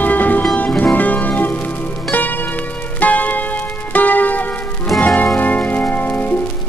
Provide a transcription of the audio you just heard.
(no speech)